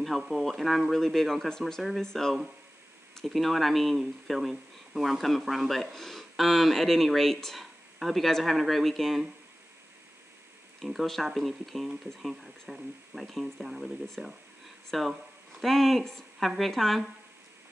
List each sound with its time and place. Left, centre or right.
0.0 s speech: centre
10.8 s speech: centre